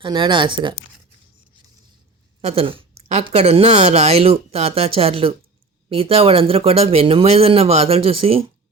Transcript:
అన్నాడు ఆశగా అతను. అక్కడున్న రాయలు, తాతాచార్లు, మిగతా వాళ్ళందరూ కూడా వెన్ను మీద ఉన్న వాతలు చూసి.